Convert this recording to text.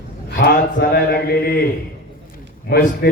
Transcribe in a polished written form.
हात चालायला लागलेले मस्त.